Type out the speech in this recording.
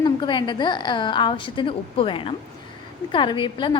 നമുക്ക് വേണ്ടത് ആവശ്യത്തിന് ഉപ്പ് വേണം. കറിവേപ്പില.